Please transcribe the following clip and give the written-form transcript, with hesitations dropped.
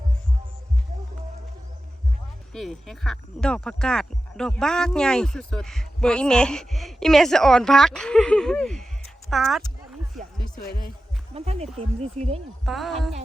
นี่ให้คัก ดอกผักกาด ดอกบากใหญ่ สด เบิ่งอีแม่ อีแม่สะออนผัก ปาด ๆ สวยๆ เลย มันทันได้เต็มซื่อๆ เด้ ปาด